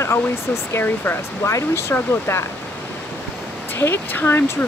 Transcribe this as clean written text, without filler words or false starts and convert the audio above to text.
Always so scary for us? Why do we struggle with that? Take time to